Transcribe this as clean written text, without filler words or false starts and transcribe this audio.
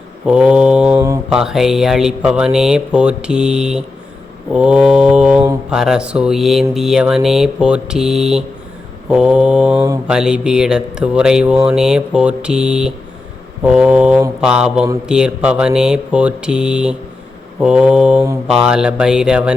ஓம் பகை அழிப்பவனே போற்றி. ஓம் பரசு ஏந்தியவனே போற்றி. ஓம் பலிபீடத்து உறைவோனே போற்றி. ஓம் பாபம் தீர்ப்பவனே போற்றி. ஓம் பாலபைரவன்.